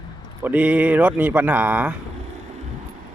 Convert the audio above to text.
พอดีรถมีปัญหา